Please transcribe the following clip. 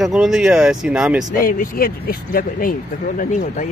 ककरौंदा या ऐसी नाम है इसका? नहीं, इसके नहीं, ककरौंदा नहीं होता।